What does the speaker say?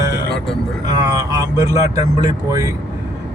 ബിർള ടെമ്പിളിൽ പോയി.